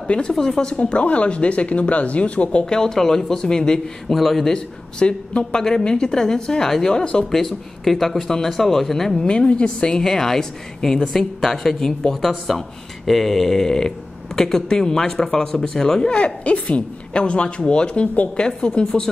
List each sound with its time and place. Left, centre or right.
0.3 s speech: centre; by 2.6 s left
2.6 s a woman's voice: centre
4.1 s a man's voice: centre
4.5 s a woman's voice: left
7.2 s a man's voice: centre
9.4 s a woman's voice: left